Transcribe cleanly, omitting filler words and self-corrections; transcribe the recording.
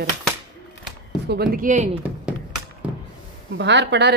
इसको बंद किया ही नहीं, बाहर पड़ा।